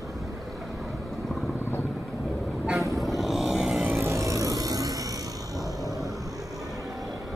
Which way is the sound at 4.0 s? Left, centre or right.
Right.